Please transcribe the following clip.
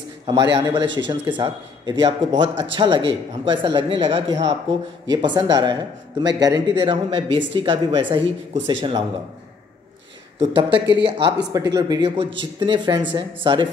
हमारे आने वाले सेशंस के साथ। यदि आपको बहुत अच्छा लगे, हमको ऐसा लगने लगा कि हाँ आपको ये पसंद आ रहा है, तो मैं गारंटी दे रहा हूँ मैं बीएसटी का भी वैसा ही कुछ सेशन लाऊंगा। तो तब तक के लिए आप इस पर्टिकुलर वीडियो को जितने फ्रेंड्स हैं सारे।